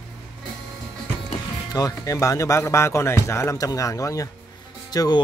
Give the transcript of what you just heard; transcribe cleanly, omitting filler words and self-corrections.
Rồi, em bán cho bác là ba con này giá 500 ngàn các bác nhá. Chưa.